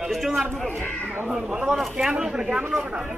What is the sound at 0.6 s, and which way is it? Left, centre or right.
Speech, left.